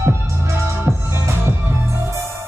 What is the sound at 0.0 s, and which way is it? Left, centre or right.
Music, right.